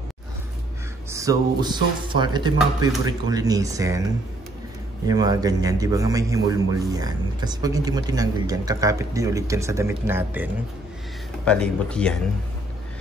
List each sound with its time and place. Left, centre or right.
1.1 s a man's voice: centre
5.0 s a man's voice: centre
11.4 s speech: centre